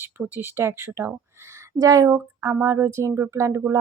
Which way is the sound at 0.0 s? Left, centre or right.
Right.